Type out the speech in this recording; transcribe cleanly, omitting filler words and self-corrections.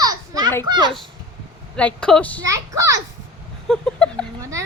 রাক্ষস। রাক্ষস। রাক্ষস।